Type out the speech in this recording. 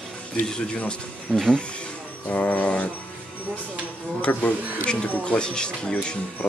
2990. Угу. Ну, как бы очень такой классический и очень